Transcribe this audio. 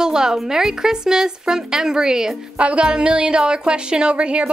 Below. Merry Christmas from Embry. I've got $1 million question over here, but